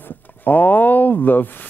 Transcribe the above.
All the